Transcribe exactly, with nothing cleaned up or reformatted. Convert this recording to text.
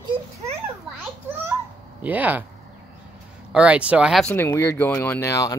You turn the lights on? Yeah. All right, so I have something weird going on now. I'm